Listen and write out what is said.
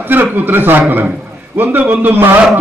ಹತ್ತಿರ ಕೂತ್ರೆ ಸಾಕು ನಮಗೆ. ಒಂದು ಒಂದು ಮಾತು.